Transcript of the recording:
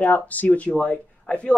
Out, see what you like. I feel